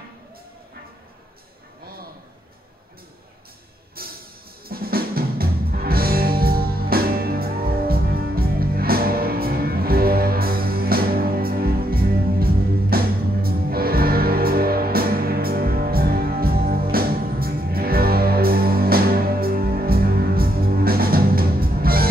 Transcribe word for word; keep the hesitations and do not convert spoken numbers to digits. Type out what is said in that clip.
(no speech)